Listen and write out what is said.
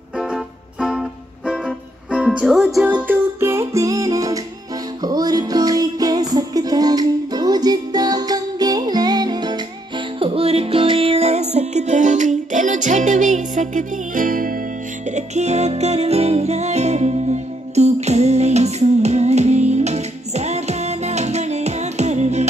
जो जो तू कहते ने होर कोई कह सकदा नहीं, तू जिद्दां पंगे लैने होर कोई लै सकदा नहीं। तैनू छੱਡ भी सकदी, रखिया कर मेरा डर, तू कल्ला ही सोहना नहीं, ज्यादा ना बनया कर।